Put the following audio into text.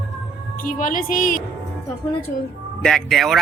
কি বলে সেই তখনও চল। দেখ দেওরা।